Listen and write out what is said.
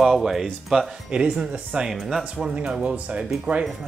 Huawei's, but it isn't the same. And that's one thing I will say. It'd be great if